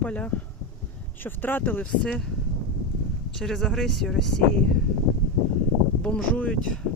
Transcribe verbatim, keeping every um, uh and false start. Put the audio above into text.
Що втратили все через агресію Росії, бомжують.